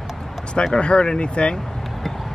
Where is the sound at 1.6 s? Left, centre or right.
Centre.